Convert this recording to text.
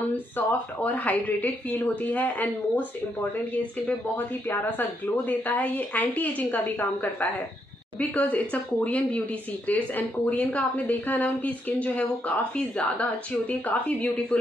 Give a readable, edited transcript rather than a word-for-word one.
Soft और hydrated feel होती है and most important ये स्किन पे बहुत ही प्यारा सा ग्लो देता है। ये एंटी एजिंग का भी काम करता है because it's a Korean beauty secrets and Korean का आपने देखा ना, उनकी स्किन जो है वो काफ़ी ज़्यादा अच्छी होती है, काफ़ी ब्यूटीफुल।